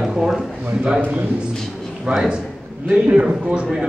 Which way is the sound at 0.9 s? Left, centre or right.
Right.